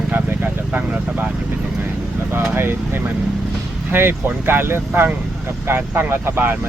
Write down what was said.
ครับในการจัดตั้งรัฐบาลจะเป็นยังไง แล้วก็ให้ผลการเลือกตั้งกับการตั้งรัฐบาลมัน